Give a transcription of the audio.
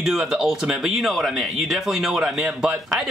Do have the Ultimate, but you know what I meant. You definitely know what I meant, but I had to